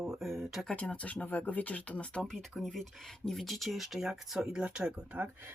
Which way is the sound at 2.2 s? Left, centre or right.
Centre.